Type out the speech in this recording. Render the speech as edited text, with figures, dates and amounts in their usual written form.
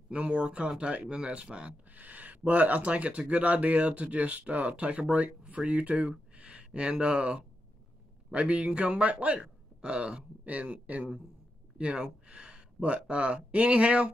No more contact, then that's fine. But I think it's a good idea to just take a break for you two, and maybe you can come back later. And you know, but anyhow,